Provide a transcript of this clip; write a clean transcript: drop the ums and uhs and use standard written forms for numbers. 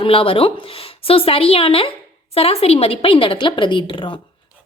வரும். ஸோ சரியான சராசரி மதிப்பை இந்த இடத்துல பிரதிட்டுறோம்.